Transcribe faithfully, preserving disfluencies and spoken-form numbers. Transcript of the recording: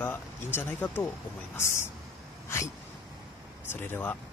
がいいんじゃないかと思います。はい。それでは。